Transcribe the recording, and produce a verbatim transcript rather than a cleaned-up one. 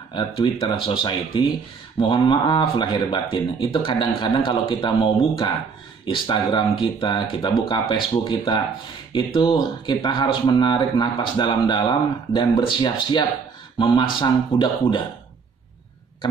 Twitter Society. Mohon maaf lahir batin. Itu kadang-kadang kalau kita mau buka Instagram kita, kita buka Facebook kita, itu kita harus menarik napas dalam-dalam dan bersiap-siap memasang kuda-kuda.